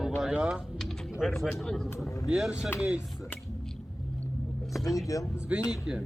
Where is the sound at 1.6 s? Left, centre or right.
Centre.